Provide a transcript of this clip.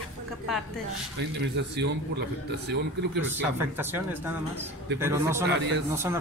¿Qué parte? La indemnización por la afectación, ¿qué es lo que reclaman? Afectaciones nada más, pero no son.